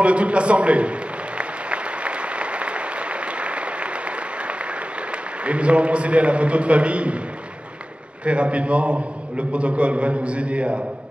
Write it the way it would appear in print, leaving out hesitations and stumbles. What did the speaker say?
De toute l'Assemblée. Et nous allons procéder à la photo de famille. Très rapidement, le protocole va nous aider à